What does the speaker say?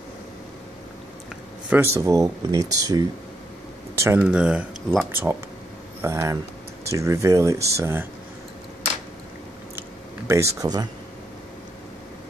First of all, we need to turn the laptop to reveal its base cover.